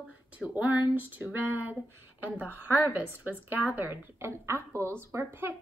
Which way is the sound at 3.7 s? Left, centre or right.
Right.